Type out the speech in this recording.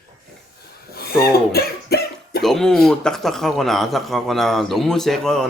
또 너무 딱딱하거나 아삭하거나 너무 세거나.